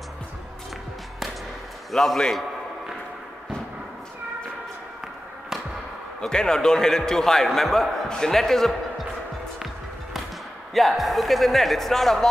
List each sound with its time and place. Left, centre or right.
1.9 s speech: centre
6.2 s a man's voice: centre
10.7 s speech: centre